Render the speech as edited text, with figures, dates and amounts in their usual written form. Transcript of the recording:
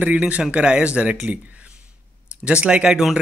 Reading Shankar IAS directly. Just like I don't